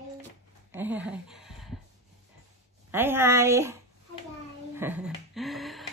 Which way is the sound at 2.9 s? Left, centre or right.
Centre.